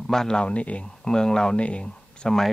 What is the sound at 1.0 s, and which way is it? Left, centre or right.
Speech, centre.